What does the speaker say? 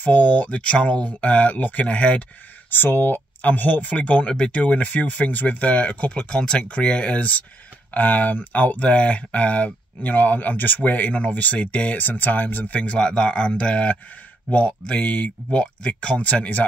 For the channel looking ahead. So I'm hopefully going to be doing a few things with a couple of content creators out there. You know, I'm just waiting on obviously dates and times and things like that, and what the content is.